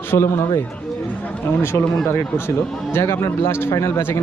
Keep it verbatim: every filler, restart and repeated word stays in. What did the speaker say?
ষোলো মন হবে, উনি ষোলো মন টার্গেট করছিল। যাই হোক, আপনার লাস্ট ফাইনাল বেচা কিনা।